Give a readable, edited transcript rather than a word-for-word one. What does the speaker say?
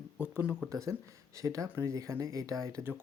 উৎপন্ন করতেছেন সেটা আপনি যেখানে এটা এটা যোগ।